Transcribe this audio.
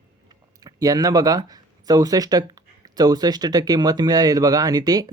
यांना बघा 64% मत मिळाले बघा आणि ते.